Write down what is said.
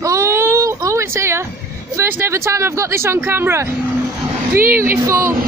Oh, it's here. First ever time I've got this on camera. Beautiful.